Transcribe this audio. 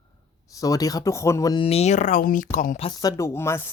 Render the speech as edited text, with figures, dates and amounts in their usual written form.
สวัสดีครับทุกคนวันนี้เรามีกล่องพัสดุมา